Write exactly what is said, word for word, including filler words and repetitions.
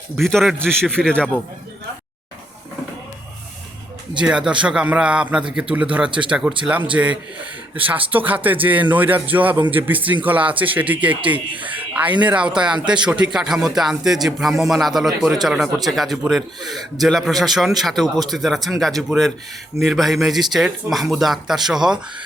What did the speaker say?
ভিতরের দৃশ্যে ফিরে যাব। যে দর্শক, আমরা আপনাদেরকে তুলে ধরার চেষ্টা করছিলাম যে স্বাস্থ্য খাতে যে নৈরাজ্য এবং যে বিশৃঙ্খলা আছে সেটিকে একটি আইনের আওতায় আনতে, সঠিক কাঠামোতে আনতে যে ভ্রাম্যমাণ আদালত পরিচালনা করছে গাজীপুরের জেলা প্রশাসন, সাথে উপস্থিত আছেন গাজীপুরের নির্বাহী ম্যাজিস্ট্রেট মাহমুদা আক্তার সহ।